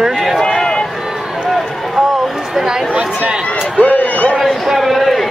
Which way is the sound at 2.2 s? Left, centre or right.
Centre.